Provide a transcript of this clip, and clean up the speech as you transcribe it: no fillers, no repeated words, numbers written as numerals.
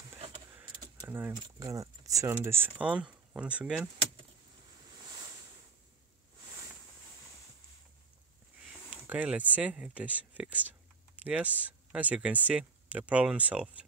And I'm gonna turn this on once again. Okay, let's see if this fixed. Yes, as you can see, the problem solved.